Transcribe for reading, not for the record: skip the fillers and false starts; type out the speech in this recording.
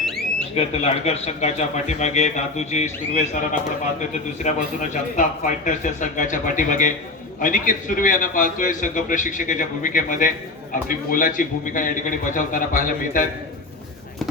लाडकर संघाच्या पाठीमागे दादूजी सुर्वे सरांना आपण पाहतोय, तर दुसऱ्या बाजूला जगताप फायटर्स या संघाच्या पाठीमागे अनिकेत सुर्वे यांना पाहतोय. संघ प्रशिक्षकाच्या भूमिकेमध्ये आपली मोलाची भूमिका या ठिकाणी बजावताना पाहायला मिळत आहेत.